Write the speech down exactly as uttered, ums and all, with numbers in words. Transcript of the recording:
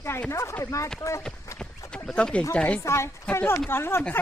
ใจเนาะไข่มาตัว ไม่ต้องเกรงใจ ใส่ให้หล่นก่อนหล่น.